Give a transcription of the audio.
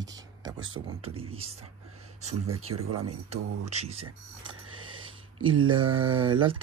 Da questo punto di vista sul vecchio regolamento CISE.